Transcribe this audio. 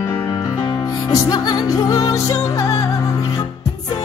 It's not unusual, it happens.